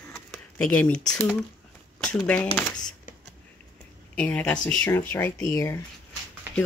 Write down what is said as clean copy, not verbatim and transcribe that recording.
They gave me two bags. And I got some shrimps right there. Here